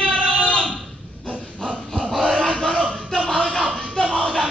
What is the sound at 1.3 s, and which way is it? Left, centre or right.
Dog, left.